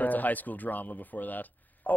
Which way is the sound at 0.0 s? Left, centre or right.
Left.